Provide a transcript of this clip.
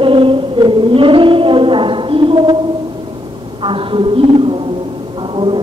Que detiene el castigo a su hijo aborrece.